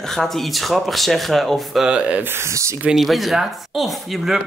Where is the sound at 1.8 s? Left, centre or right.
Centre.